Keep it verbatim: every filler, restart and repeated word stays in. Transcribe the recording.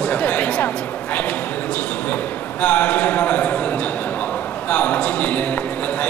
对，等一下。台啤的这个记者会。那就像刚才主持人讲的哦，那我们今年呢，这个台。